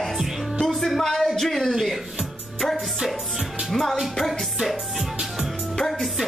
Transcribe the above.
Boosting my adrenaline. Percocets, Molly Percocets, Percocets.